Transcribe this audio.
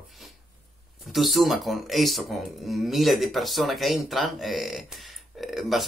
Tú suma con eso, con miles de personas que entran, vas.